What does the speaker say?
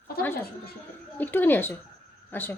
আসো, একটুখানি আসো, আসো।